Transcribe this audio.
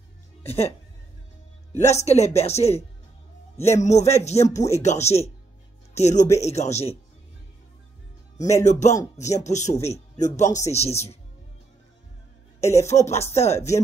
Lorsque les bergers, les mauvais viennent pour égorger, dérober, égorger. Mais le bon vient pour sauver. Le bon, c'est Jésus. Et les faux pasteurs viennent.